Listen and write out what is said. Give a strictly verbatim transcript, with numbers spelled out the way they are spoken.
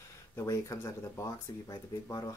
The way it comes out of the box, if you buy the big bottle.